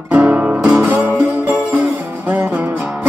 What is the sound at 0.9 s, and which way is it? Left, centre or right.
Music, right.